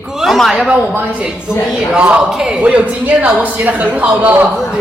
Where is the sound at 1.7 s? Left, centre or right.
Centre.